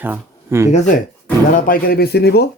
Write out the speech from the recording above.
ঠিক আছে, যারা পাইকারি বেশি নিব।